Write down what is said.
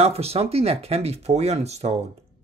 Now for something that can be fully uninstalled.